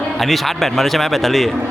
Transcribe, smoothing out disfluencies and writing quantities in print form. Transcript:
อันนี้ชาร์จแบตมาแล้วใช่ไหมแบตเตอรี่